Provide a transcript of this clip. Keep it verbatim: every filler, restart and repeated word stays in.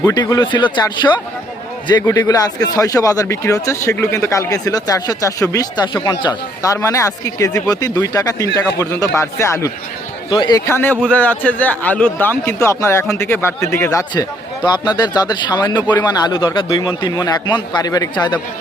গুটিগুলো ছিল চারশো, যে গুটিগুলো আজকে ছয়শো বাজার বিক্রি হচ্ছে, সেগুলো কিন্তু কালকে ছিল চারশো, চারশো বিশ, চারশো পঞ্চাশ। তার মানে আজকে কেজি প্রতি দুই টাকা তিন টাকা পর্যন্ত বাড়ছে আলুর। তো এখানে বোঝা যাচ্ছে যে আলুর দাম কিন্তু আপনার এখন থেকে বাড়তির দিকে যাচ্ছে। তো আপনাদের যাদের সামান্য পরিমাণ আলু দরকার, দুই মন, তিন মন, এক মন, পারিবারিক চাহিদা।